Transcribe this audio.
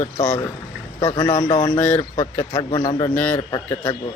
করতে হবে। কখনো আমরা অন্যায়ের পক্ষে থাকবো না, আমরা ন্যায়ের পক্ষে থাকবো।